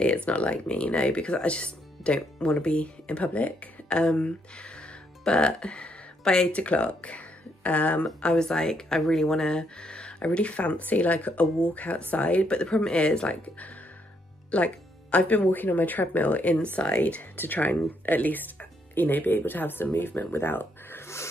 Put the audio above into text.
It's not like me, you know, because I just don't want to be in public. But by 8 o'clock, I was like, I really fancy like a walk outside. But the problem is like I've been walking on my treadmill inside to try and at least, you know, be able to have some movement without